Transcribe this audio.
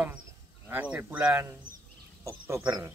Akhir bulan Oktober.